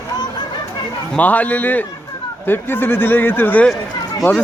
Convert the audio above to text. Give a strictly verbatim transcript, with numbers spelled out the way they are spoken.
Mahalleli tepkisini dile getirdi. Tabii.